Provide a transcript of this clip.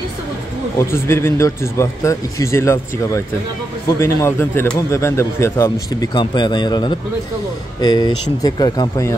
31.400 bahta 256 GB'ı. Bu benim aldığım telefon ve ben de bu fiyata almıştım bir kampanyadan yararlanıp. Şimdi tekrar kampanya.